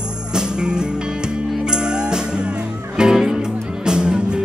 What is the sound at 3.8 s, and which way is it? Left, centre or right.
Music, right.